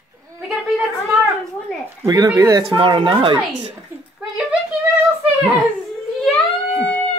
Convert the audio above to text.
We're going to be there tomorrow. We're going to be there tomorrow night. With your Mickey Mouse ears! Yay!